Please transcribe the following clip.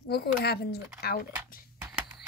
Look what happens without it.